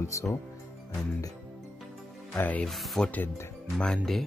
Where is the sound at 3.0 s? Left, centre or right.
Centre.